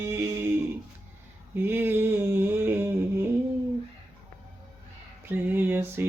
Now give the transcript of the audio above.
ప్రేయసి.